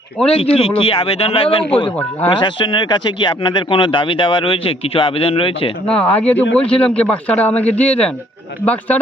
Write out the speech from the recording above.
অনেক দিন হলো। কি আবেদন রাখবেন? আপনারাও বলতে পারেন, হ্যাঁ? প্রশাসনের কাছে কি আপনাদের কোনো দাবি দাওয়া রয়েছে? কিছু আবেদন রয়েছে? না, আগে তো বলছিলাম যে বাক্সাটা আমাকে দিয়ে দেন, বাক্সাটা।